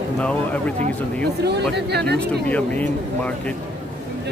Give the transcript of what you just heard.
Now everything is new, but it used to be a main market.